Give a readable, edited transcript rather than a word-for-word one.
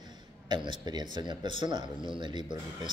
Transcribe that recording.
È un'esperienza mia personale, ognuno è libero di pensare.